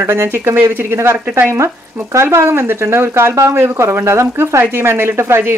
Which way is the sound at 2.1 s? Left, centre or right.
Right.